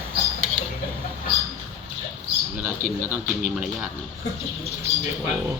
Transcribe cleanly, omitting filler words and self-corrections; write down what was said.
เวลากินก็ต้องกินมีมารยาทหน่อย โอ้